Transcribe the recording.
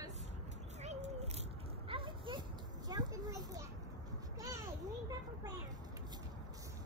I was just joking with you. Okay, green pepper plant.